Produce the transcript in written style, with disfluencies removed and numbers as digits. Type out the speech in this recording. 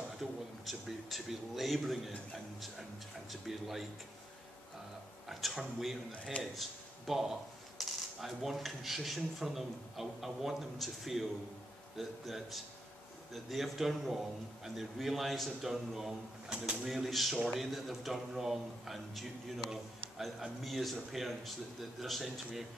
I don't want them to be labouring it and to be like a ton weight on their heads. But I want contrition from them. I want them to feel that they have done wrong and they realise they've done wrong and they're really sorry that they've done wrong, and you know, and me as their parents, that they're saying to me,